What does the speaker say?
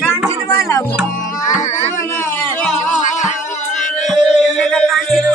कांची वाला।